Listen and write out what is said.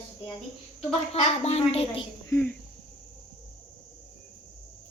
घासते आधी. तू भात टाक, मी भांडी घासते. हम्म.